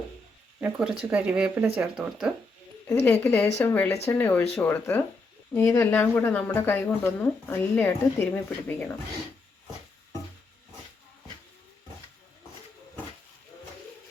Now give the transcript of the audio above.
പിന്നെ കുറച്ച് കരിവേപ്പില ചേർത്ത് കൊടുത്ത് ഇതിലേക്ക് ലേശം വെളിച്ചെണ്ണ ഒഴിച്ചു കൊടുത്ത് ഇനി ഇതെല്ലാം കൂടെ നമ്മുടെ കൈ കൊണ്ടൊന്ന് നല്ലതായിട്ട് തിരുമ്മി പിടിപ്പിക്കണം.